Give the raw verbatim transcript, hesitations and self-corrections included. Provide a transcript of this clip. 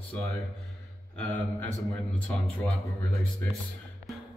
So um, as and when the time's right, we'll release this.